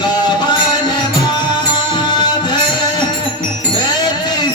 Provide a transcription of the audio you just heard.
गावाने माझे.